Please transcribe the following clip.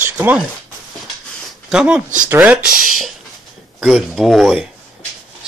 Come on. Come on. Stretch. Good boy.